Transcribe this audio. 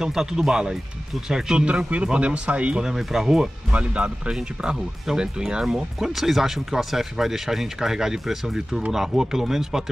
Então tá tudo bala aí, tudo certinho. Tudo tranquilo, podemos sair. Podemos ir pra rua? Validado pra gente ir pra rua. Então, Ventoinha armou. Quando vocês acham que o ACF vai deixar a gente carregar de pressão de turbo na rua, pelo menos pra ter